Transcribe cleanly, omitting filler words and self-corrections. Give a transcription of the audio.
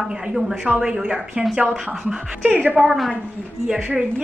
给它用的稍微有点偏焦糖了。这只包呢也是一。